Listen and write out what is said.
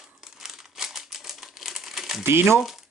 Dino.